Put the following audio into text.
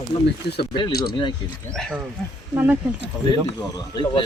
ನಮ್ಮ ಇಷ್ಟು ದಿವಸ ಹೇಳಿದ್ರು, ನೀನು ಯಾಕೆ ಹೇಳಿದ್ಯಾ? ನನ್ನ ಕೆಲಸ. ಅವ್ರು ಹೇಳಿದ್ರು ಅವರು ರೈತರು.